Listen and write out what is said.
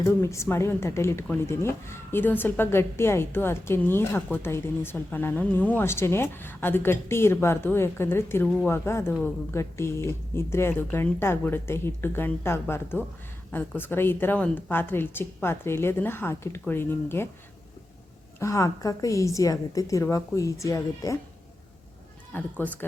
ಎರಡು ಮಿಕ್ಸ್ ಮಾಡಿ ಒಂದು ತಟ್ಟೆಲಿ ಇಟ್ಕೊಂಡಿದ್ದೀನಿ. ಇದೊಂದು ಸ್ವಲ್ಪ ಗಟ್ಟಿ ಆಯಿತು, ಅದಕ್ಕೆ ನೀರು ಹಾಕೋತಾ ಇದ್ದೀನಿ ಸ್ವಲ್ಪ ನಾನು. ನೀವು ಅಷ್ಟೇ, ಅದು ಗಟ್ಟಿ ಇರಬಾರ್ದು, ಯಾಕಂದರೆ ತಿರುವುವಾಗ ಅದು ಗಟ್ಟಿ ಇದ್ದರೆ ಅದು ಗಂಟಾಗ್ಬಿಡುತ್ತೆ, ಹಿಟ್ಟು ಗಂಟಾಗಬಾರ್ದು. ಅದಕ್ಕೋಸ್ಕರ ಈ ಥರ ಒಂದು ಪಾತ್ರೆಯಲ್ಲಿ, ಚಿಕ್ಕ ಪಾತ್ರೆಯಲ್ಲಿ ಅದನ್ನು ಹಾಕಿಟ್ಕೊಳ್ಳಿ. ನಿಮಗೆ ಹಾಕೋಕ್ಕೆ ಈಸಿ ಆಗುತ್ತೆ, ತಿರುವಾಕ್ಕೂ ಈಸಿ ಆಗುತ್ತೆ. ಅದಕ್ಕೋಸ್ಕರ.